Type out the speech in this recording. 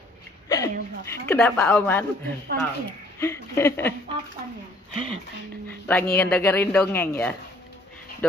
Kenapa, Oman? Lagi dengerin dongeng ya?